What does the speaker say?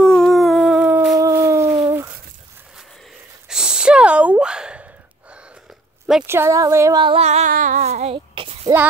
So, make sure to leave a like.